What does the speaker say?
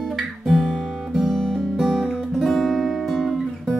(no speech)